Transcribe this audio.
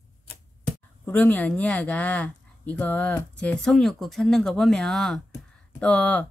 구름이 언니야가 이거 제 송육국 찾는 거 보면 또.